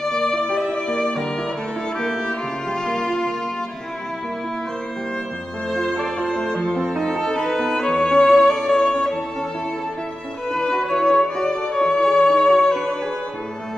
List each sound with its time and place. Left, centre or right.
0.0 s music: centre
5.7 s music: centre
6.9 s music: centre
7.2 s violin: centre
7.4 s music: centre
10.5 s music: centre